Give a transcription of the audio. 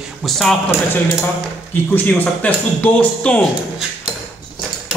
वो साफ पता चल गया था कि कुछ नहीं हो सकता है। तो दोस्तों।